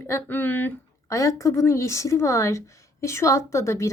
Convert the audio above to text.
Ayakkabının yeşili var. Ve şu altta da bir